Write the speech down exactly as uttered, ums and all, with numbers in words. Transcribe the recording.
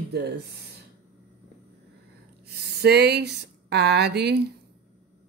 Seis Ari.